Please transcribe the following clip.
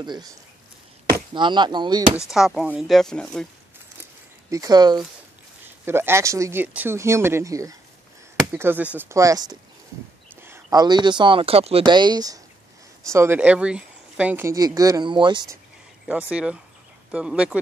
This. Now I'm not going to leave this top on indefinitely because it'll actually get too humid in here because this is plastic. I'll leave this on a couple of days so that everything can get good and moist. You all see the liquid.